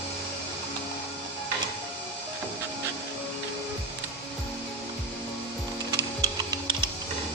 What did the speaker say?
(no speech)